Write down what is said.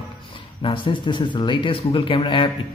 Now since this is the latest Google Camera app, it